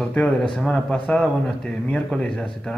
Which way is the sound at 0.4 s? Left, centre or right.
Centre.